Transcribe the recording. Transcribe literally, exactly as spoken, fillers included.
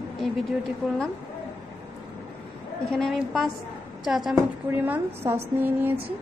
এই ভিডিওটি করলাম। এখানে আমি পাঁচ চা চামচ পরিমাণ সস নিয়ে নিয়েছি।